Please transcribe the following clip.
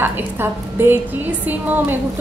Está bellísimo, me gustó.